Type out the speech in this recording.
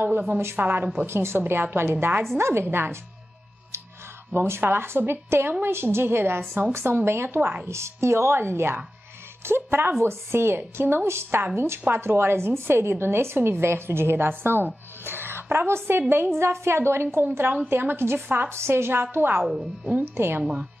Aula vamos falar um pouquinho sobre atualidades. Na verdade, vamos falar sobre temas de redação que são bem atuais. E olha que para você que não está 24 horas inserido nesse universo de redação, para você é bem desafiador encontrar um tema que de fato seja atual, um tema.